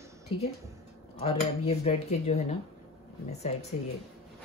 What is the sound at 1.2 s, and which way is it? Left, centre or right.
Speech, left.